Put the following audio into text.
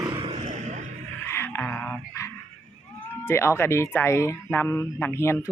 เจ๊อ๋อก็ดีใจ๋นำนักเฮียน